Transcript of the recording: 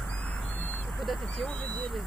Куда-то те уже делись.